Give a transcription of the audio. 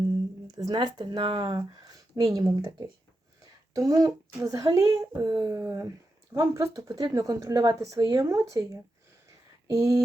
знести на мінімум такий. Тому, взагалі, вам просто потрібно контролювати свої емоції. І